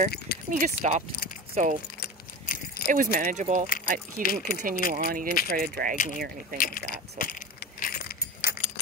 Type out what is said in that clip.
And he just stopped. So it was manageable. He didn't continue on. He didn't try to drag me or anything like that. So.